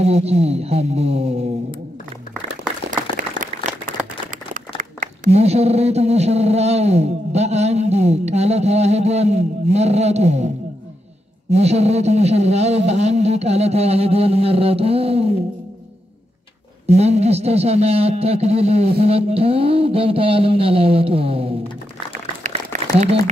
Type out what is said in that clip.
ቤኪ ሀሎ። ሙሽሪት ሙሽራው በአንድ ቃለ ተዋሕዶን መረጡ። ሙሽሪት ሙሽራው በአንድ ቃለ ተዋሕዶን መረጡ። መንግሥተ ሰማያት ተክሊል ሁለቱ ገብተዋልና ላይወጡ።